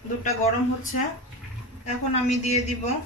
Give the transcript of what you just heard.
দুধটা গরম হচ্ছে, এখন আমি দিয়ে দিব।